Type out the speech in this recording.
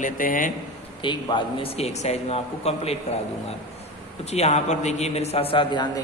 लेते हैं, ठीक। बाद में इसकी एक्सरसाइज मैं आपको कंप्लीट करा दूंगा। कुछ यहाँ पर देखिए, मेरे साथ साथ ध्यान दें।